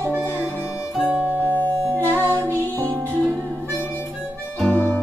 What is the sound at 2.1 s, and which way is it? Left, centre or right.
Music, right.